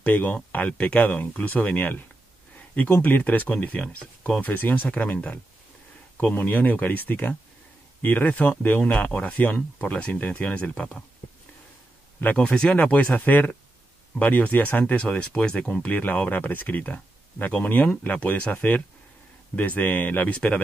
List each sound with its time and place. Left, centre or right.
0.0 s speech: left
12.2 s speech: left